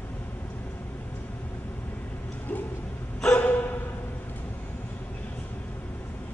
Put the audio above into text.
(no speech)